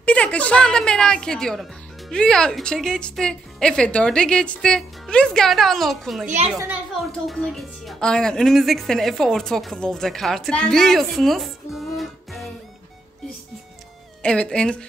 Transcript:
Bir dakika, şu anda merak ediyorum. Rüya 3'e geçti, Efe 4'e geçti, Rüzgar da anaokuluna gidiyor. Diğer sene Efe ortaokula geçiyor. Aynen, önümüzdeki sene Efe ortaokul olacak artık. Ben Büyüyorsunuz. Okulumun en üst. Evet, en.